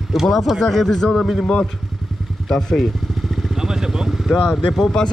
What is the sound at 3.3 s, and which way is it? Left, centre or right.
Vehicle, centre.